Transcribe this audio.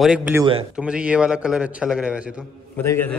और एक ब्लू है। तो मुझे ये वाला कलर अच्छा लग रहा है वैसे तो, बताइए कैसा है।